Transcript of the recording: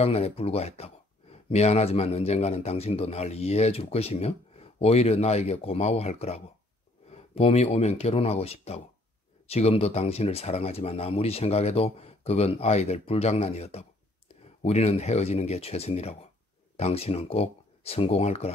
장난에 불과했다고. 미안하지만 언젠가는 당신도 날 이해해 줄 것이며 오히려 나에게 고마워할 거라고. 봄이 오면 결혼하고 싶다고. 지금도 당신을 사랑하지만 아무리 생각해도 그건 아이들 불장난이었다고. 우리는 헤어지는 게 최선이라고. 당신은 꼭 성공할 거라고.